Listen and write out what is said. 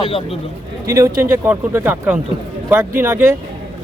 তিনি হচ্ছেন যে কর্কট রোগে আক্রান্ত। কয়েকদিন আগে।